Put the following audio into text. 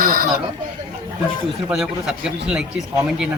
చూస్తున్నారు. కొంచెం చూసిన ప్రతి ఒక్కరు సబ్స్క్రైబ్ చేసి, లైక్ చేసి, కామెంట్ చేయండి.